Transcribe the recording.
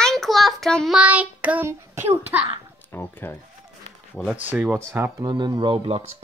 Minecraft on my computer. Okay. Well, let's see what's happening in Roblox.